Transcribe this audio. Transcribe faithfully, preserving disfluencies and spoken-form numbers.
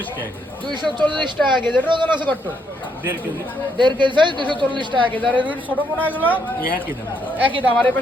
দুইশো চল্লিশ টাকা কেজি। এটার ওজন আছে কত? দেড় কেজি। দেড় কেজি সাইজ, দুশো চল্লিশ টাকা কেজি। আর এই রুইর ছোট পোনাগুলো? একই দাম। একই দাম। আর এই।